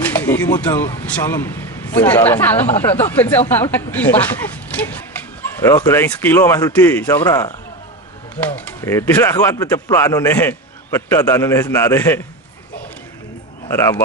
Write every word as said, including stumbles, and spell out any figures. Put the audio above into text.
Iki modal salem. Modal salem Pak Broto ben iso mlaku iwak. Yo goreng sekilo Mas Rudi, iso ora? Eh, tidak kuat peceplok anune. Pedhot anune senare. Ora.